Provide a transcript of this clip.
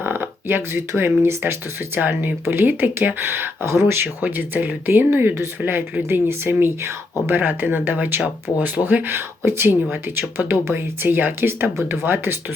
Як звітує Міністерство соціальної політики, гроші ходять за людиною, дозволяють людині самій обирати надавача послуги, оцінювати, чи подобається якість, та будувати стосунки.